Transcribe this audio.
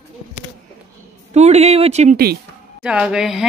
टूट गई वो चिमटी। आ गए हैं।